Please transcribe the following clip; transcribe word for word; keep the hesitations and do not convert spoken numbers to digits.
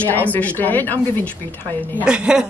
Bestellen, bestellen, am Gewinnspiel teilnehmen. Ja.